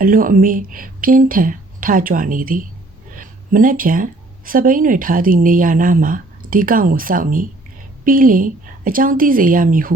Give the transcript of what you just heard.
အလွန်အမင်းပြင်းထန်ထကြွနေသည်။မနက်ဖြန်စက်ဘီးတွေထားသည့်နေရာနားမှာဒီကောင်ကိုစောင့်မည်။ပြီးလျှင်အကြောင်းသိစေရမည်ဟု။